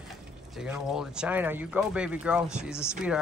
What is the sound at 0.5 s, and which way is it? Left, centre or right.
Speech, centre.